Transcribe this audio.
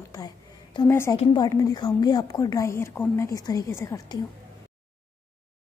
होता है। तो मैं सेकंड पार्ट में दिखाऊंगी आपको ड्राई हेयर कोम मैं किस तरीके से करती हूँ।